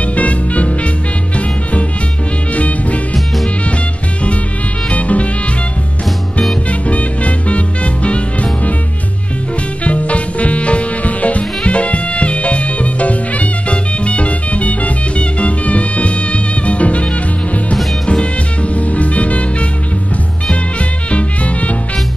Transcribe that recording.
(no speech)